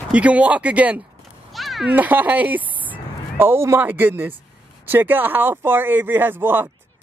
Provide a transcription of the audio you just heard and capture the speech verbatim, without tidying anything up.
You can walk again. Yeah. Nice. Oh my goodness. Check out how far Avery has walked.